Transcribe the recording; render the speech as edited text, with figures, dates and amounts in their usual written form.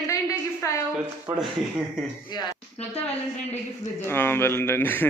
Valentine day gift आया हो यार, लगता है Valentine day gift भेजा। हाँ, वैलेंटाइन।